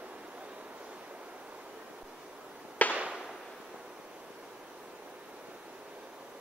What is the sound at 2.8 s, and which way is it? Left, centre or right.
Fireworks, left.